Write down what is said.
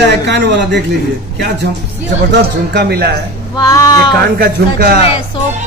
कान वाला देख लीजिए, क्या जबरदस्त झुमका मिला है। ये कान का झुमका। सो।